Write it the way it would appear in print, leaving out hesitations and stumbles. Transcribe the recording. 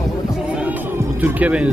Bu Türkiye benziyor.